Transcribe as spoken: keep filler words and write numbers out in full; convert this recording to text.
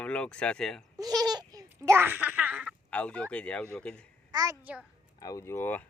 Vlog સાથે. આવજો કહી દે, આવજો કહી દે. આવજો. આવજો.